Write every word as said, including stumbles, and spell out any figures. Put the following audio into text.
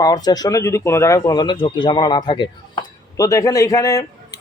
পাওয়ার সেকশনে যদি কোনো জায়গায় কোনো ধরনের ঝুঁকি ঝামেলা না থাকে। তো দেখেন, এইখানে।